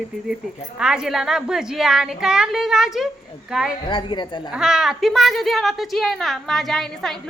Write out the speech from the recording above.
देते देते आजीला ना भजी आणि काय आणलंय का आजी काय? राजगिऱ्याचा लाडू. हा, ती माझ्या ध्यानातच आहे ना, माझ्या आईने सांगितलं.